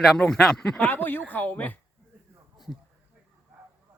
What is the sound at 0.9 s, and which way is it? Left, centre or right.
Speech, left.